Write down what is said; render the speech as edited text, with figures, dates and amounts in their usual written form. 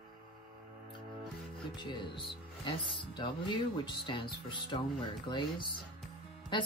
Which is SW, which stands for stoneware glaze.